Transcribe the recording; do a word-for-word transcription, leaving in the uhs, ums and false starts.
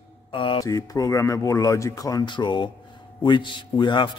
of the programmable logic control, which we have.